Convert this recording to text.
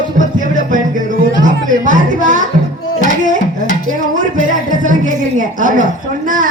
சும்மா தேவையா பையன் கேக்குற ஒரு ஆம்பளை. பார்த்திபா, ரகு, எங்க ஊரு பேரு அட்ரஸ் எல்லாம் கேக்குறீங்க. ஆமா. சொன்னா.